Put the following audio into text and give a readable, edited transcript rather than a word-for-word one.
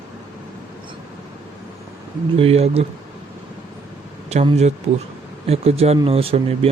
જોઈએ આગળ જામજોધપુર 1982.